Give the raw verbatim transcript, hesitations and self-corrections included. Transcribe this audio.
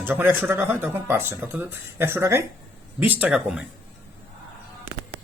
যখন একশো টাকা হয় তখন পার্সেন্ট, অর্থাৎ একশো টাকায় বিশ টাকা কমে।